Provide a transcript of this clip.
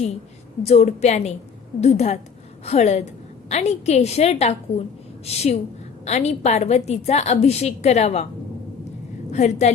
जोडप्याने दुधात हळद आणि केशर टाकून शिव आणि पार्वतीचा अभिषेक करावा.